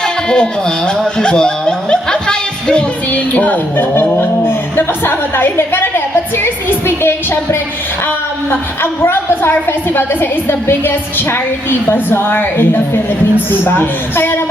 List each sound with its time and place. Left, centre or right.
0.0 s music: centre
3.1 s music: left
4.2 s a woman's voice: left
6.3 s music: left
8.4 s a woman's voice: left